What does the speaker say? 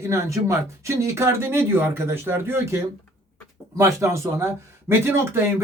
İnancım var. Şimdi Icardi ne diyor arkadaşlar? Diyor ki maçtan sonra Metin Oktay'ın